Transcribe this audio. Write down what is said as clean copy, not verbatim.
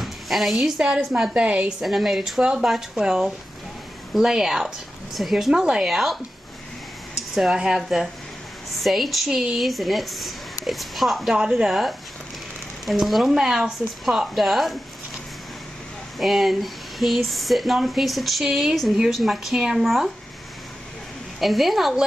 And I used that as my base, and I made a 12 by 12 layout. So here's my layout. So I have the Say Cheese, and it's pop dotted up, and the little mouse is popped up, and he's sitting on a piece of cheese, and here's my camera. And then I